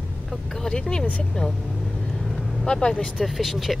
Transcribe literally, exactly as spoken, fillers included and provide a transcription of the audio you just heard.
Oh God, he didn't even signal. Bye bye, Mister Fish and Chip.